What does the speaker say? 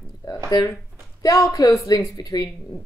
There are close links between